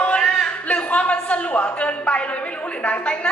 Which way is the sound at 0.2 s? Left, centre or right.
Centre.